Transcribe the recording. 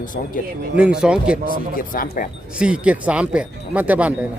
127 127 4738 4738มาแต่บ้านใดนะ